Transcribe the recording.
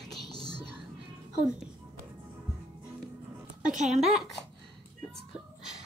Okay, here. Hold on. Okay, I'm back. Let's put.